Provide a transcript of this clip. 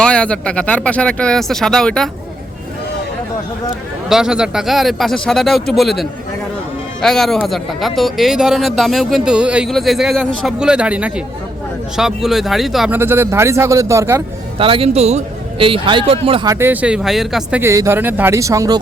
9,000 টাকা। তার পাশে আর একটা আছে সাদা, ওইটা 10,000 টাকা। আর এই পাশের সাদাটাও একটু বলে দেন। 11,000 টাকা। তো এই ধরনের দামেও কিন্তু এইগুলো যে জায়গায় যাচ্ছে সবগুলোই ধাড়ি নাকি? সবগুলোই ধাড়ি। তো আপনাদের যাদের ধাড়ি ছাগলের দরকার তারা কিন্তু এই হাইকোর্ট মোড় হাটে এসে এই ভাইয়ের কাছ থেকে এই ধরনের ধাড়ি সংগ্রহ।